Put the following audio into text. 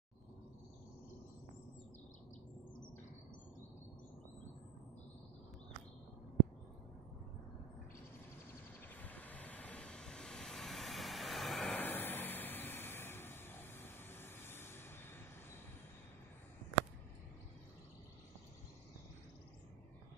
(no speech)